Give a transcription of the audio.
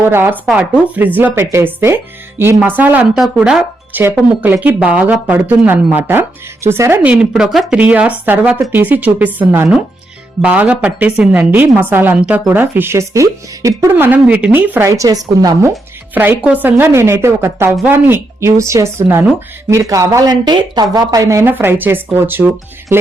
4 hours పాటు fridge లో పెట్టేస్తే ఈ మసాలా అంతా కూడా చేప ముక్కలకి బాగా పడుతుందన్నమాట. చూసారా, నేను ఇప్పుడు ఒక 3 అవర్స్ తర్వాత తీసి చూపిస్తున్నాను. బాగా పట్టేసిందండి మసాలా అంతా కూడా ఫిషెస్ కి. ఇప్పుడు మనం వీటిని ఫ్రై చేసుకుందాము. ఫ్రై కోసంగా నేనైతే ఒక తవ్వాని యూజ్ చేస్తున్నాను. మీరు కావాలంటే తవ్వా పైన ఫ్రై చేసుకోవచ్చు.